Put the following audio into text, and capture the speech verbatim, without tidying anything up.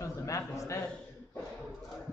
Chose the map instead.